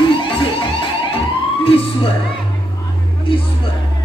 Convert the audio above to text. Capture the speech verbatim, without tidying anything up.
Ishwar Ishwar.